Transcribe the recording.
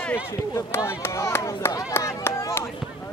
Switch it. Good play, girls. Well done.